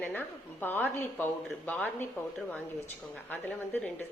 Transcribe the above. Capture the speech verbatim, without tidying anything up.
என்னன்னா barley powder barley powder வாங்கி வச்சுக்கோங்க. அதில் வந்து ரெண்டு.